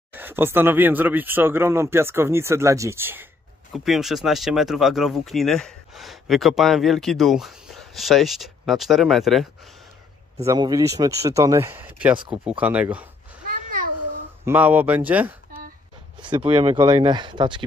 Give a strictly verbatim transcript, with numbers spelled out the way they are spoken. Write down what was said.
Postanowiłem zrobić przeogromną piaskownicę dla dzieci. Kupiłem szesnaście metrów agrowłókniny. Wykopałem wielki dół sześć na cztery metry. Zamówiliśmy trzy tony piasku płukanego. Mało. Mało będzie? Wsypujemy kolejne taczki.